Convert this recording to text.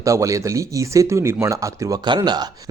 ವಲಯದಲ್ಲಿ ಈ ಸೇತುವೆ ನಿರ್ಮಾಣ ಆಗ್ತಿರುವ ಕಾರಣ.